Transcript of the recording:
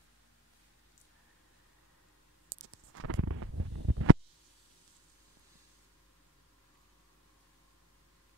(no speech)